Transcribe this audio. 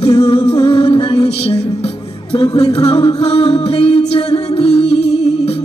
有来生，我会好好陪着你。